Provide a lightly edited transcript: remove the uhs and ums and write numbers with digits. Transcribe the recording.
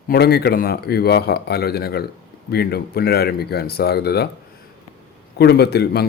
മുടങ്ങിക്കിടന്ന വിവാഹ ആലോചനകൾ വീണ്ടും പുനരാരംഭിക്കുവാൻ സാധ്യത. കുടുംബത്തിൽ.